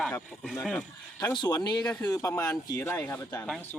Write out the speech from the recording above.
ครับขอบคุณมากครับ ทั้งสวนนี้ก็คือประมาณกี่ไร่ครับอาจารย์ ทั้งส